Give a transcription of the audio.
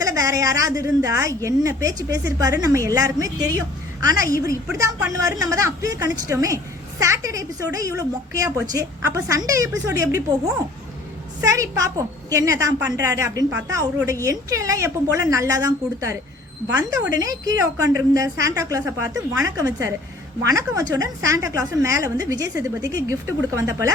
வேற யாராவது இருந்தா என்ன பேச்சு பேசியிருப்பாரு நம்ம எல்லாருக்குமே தெரியும். ஆனா இவர் இப்படிதான் பண்ணுவாரு நம்ம தான் அப்பயே கணிச்சிட்டோமே. சாட்டர்டே எபிசோடு இவ்வளவு மொக்கையா போச்சு, அப்ப சண்டே எபிசோடு எப்படி போகும்? சரி பாப்போம் என்னதான் பண்றாரு அப்படின்னு பார்த்தா அவரோட என்ட்ரி எல்லாம் எப்பவும் போல நல்லா தான் கொடுத்தாரு. வந்த உடனே கீழே உட்காந்துருந்த சாண்டா கிளாஸை பார்த்து வணக்கம் வச்சாரு. வணக்கம் வச்ச உடனே சாண்டா கிளாஸும் மேல வந்து விஜய் சேதுபதிக்கு கிஃப்ட் கொடுக்க வந்த போல.